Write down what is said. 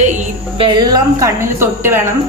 ഈ വെള്ളം കണ്ണിൽ തൊട്ട് വേണം.